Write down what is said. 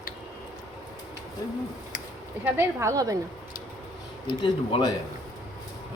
এর সাথে ভাগ হবে না। এটা একটু বলা যায় না।